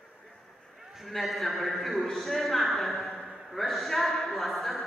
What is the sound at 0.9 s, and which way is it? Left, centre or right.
A man's voice, centre.